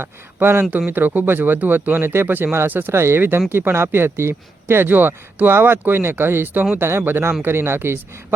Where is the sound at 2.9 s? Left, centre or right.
Right.